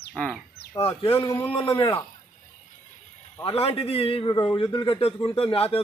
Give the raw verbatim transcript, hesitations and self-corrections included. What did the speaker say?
ఆ. చేనుకు ముందున్న మేడ అలాంటిది ఎద్దులు కట్టేసుకుంటే మేత.